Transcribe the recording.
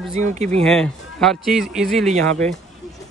सब्जियों की भी हैं, हर चीज़ इजीली यहाँ पे।